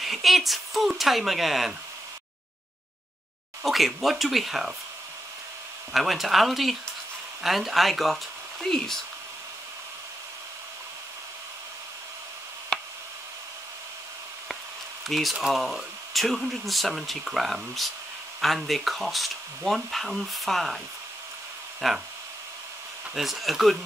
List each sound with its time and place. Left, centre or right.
0.0 s speech: centre
3.6 s speech: centre
5.9 s speech: centre
12.7 s tick: centre
15.0 s speech: centre
21.8 s speech: centre
23.1 s speech: centre